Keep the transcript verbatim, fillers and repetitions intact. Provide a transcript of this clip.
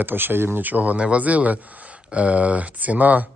То ще їм нічого не возили. Е, ціна.